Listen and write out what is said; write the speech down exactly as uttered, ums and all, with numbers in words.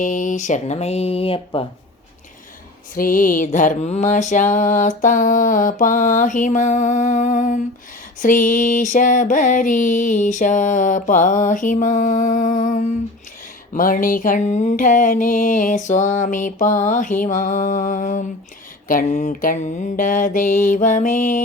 ശരണമയ്യപ്പ. ശ്രീധർമ്മശാസ്താ പാഹി മാം, ശ്രീശബരീശ പാഹി മാം, മണികണ്ഠനേ സ്വാമി പാഹി മാം, കൺകണ്ട ദൈവമേ.